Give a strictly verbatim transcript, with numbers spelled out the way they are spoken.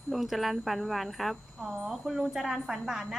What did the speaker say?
ลุงจรัญฝันหวานครับ อ๋อ คุณลุงจรัญฝันหวานนะ